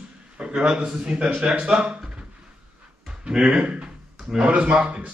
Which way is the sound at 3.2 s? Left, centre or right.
Centre.